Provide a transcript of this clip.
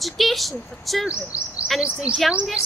Education for children and is the youngest.